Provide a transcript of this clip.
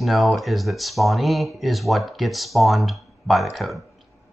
Know is that spawnee is what gets spawned by the code.